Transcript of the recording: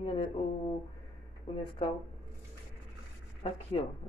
O Nescau aqui, ó.